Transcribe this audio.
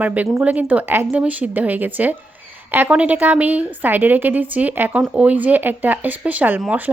আমার বেগুনগুলো কিন্তু একদমই সিদ্ধ হয়ে গেছে। এখন এটাকে আমি সাইডে রেখে দিচ্ছি। এখন ওই যে একটা স্পেশাল মশলা।